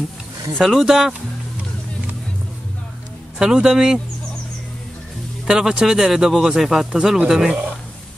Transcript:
Saluta. Salutami. Te lo faccio vedere dopo cosa hai fatto. Salutami.